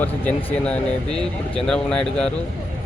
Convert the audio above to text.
జనసేన అనేది ఇప్పుడు చంద్రబాబు నాయుడు గారు